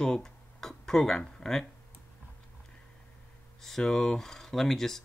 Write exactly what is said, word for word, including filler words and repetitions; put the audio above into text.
Program, right? So let me just